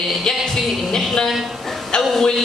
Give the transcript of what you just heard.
يكفي ان إحنا أول.